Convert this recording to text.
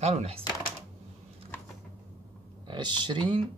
تعالوا نحسب. 20.